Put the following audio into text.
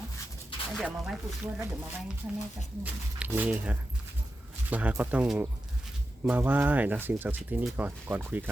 แล้วเดี๋ยวมาไหว้ปู่ทวดแล้วเดี๋ยวมาไหว้พระแม่เจ้าคุณ นี่ฮะ มาหาก็ต้อง มาไหว้นะสิ่งศักดิ์สิทธิ์ที่นี่ก่อนก่อนคุยกัน